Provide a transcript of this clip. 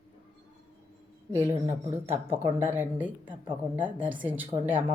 వీలున్నప్పుడు తప్పకుండా రండి, తప్పకుండా దర్శించుకోండి. అమ్మ.